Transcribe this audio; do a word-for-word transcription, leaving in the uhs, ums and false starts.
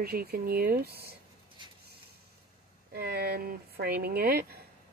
You can use, and framing it.